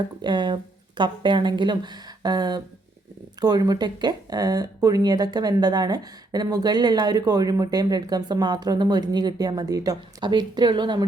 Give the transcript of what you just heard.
കപ്പയാണെങ്കിലും കോഴിമുട്ടയൊക്കെ പുഴുങ്ങിയതൊക്കെ വെന്തതാണ്. ഇതിന് മുകളിലുള്ള ഒരു കോഴിമുട്ടയും ബ്രെഡ് ക്രംസും മാത്രം ഒന്ന് മൊരിഞ്ഞ് കിട്ടിയാൽ മതി കേട്ടോ. അപ്പോൾ ഇത്രയേ ഉള്ളൂ നമ്മുടെ.